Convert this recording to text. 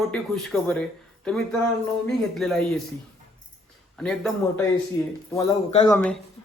मोठी खुशखबर आहे. तर मित्रांनो, मी घेतलेला आहे AC आणि एकदम मोठा AC आहे. तुम्हाला काय गमे?